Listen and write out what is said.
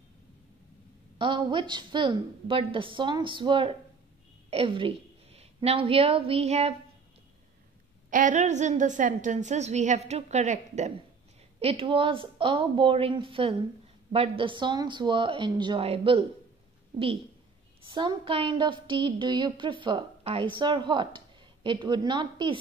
A which film, but the songs were every. Now here we have errors in the sentences, we have to correct them. It was a boring film, but the songs were enjoyable. B. Some kind of tea do you prefer, ice or hot? It would not be